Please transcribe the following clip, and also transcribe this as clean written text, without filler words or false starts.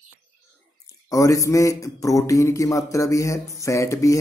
और इसमें प्रोटीन की मात्रा भी है, फैट भी है।